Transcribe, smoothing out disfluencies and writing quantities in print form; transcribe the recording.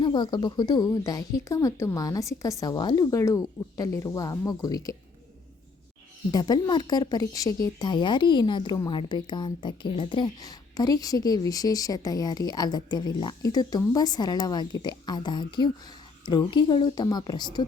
ಕಾರಣವಾಗಬಹುದು ದೈಹಿಕ ಮತ್ತು ಮಾನಸಿಕ ಸವಾಲುಗಳು ಹುಟ್ಟಲಿರುವ ಮಗುವಿಗೆ. ಡಬಲ್ ಮಾರ್ಕರ್ ಪರೀಕ್ಷೆಗೆ ತಯಾರಿ ಏನಾದರೂ ಮಾಡಬೇಕಾ ಅಂತ ಕೇಳಿದ್ರೆ, ಪರೀಕ್ಷೆಗೆ ವಿಶೇಷ ತಯಾರಿ ಅಗತ್ಯವಿಲ್ಲ. ಇದು ತುಂಬ ಸರಳವಾಗಿದೆ. ಆದಾಗ್ಯೂ ರೋಗಿಗಳು ತಮ್ಮ ಪ್ರಸ್ತುತ.